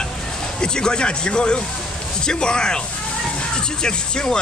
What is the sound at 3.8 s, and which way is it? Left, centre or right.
Speech, left.